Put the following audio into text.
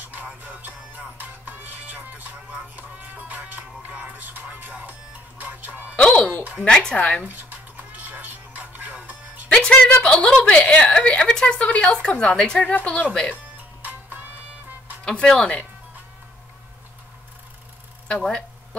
Oh, nighttime. They turn it up a little bit. Every time somebody else comes on, they turn it up a little bit. I'm feeling it. Oh, what?